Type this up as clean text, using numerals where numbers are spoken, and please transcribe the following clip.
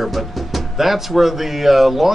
But that's where the